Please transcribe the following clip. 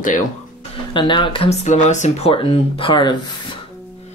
Do. And now it comes to the most important part of